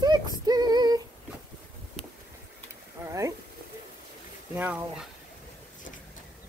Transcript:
60. All right. Now,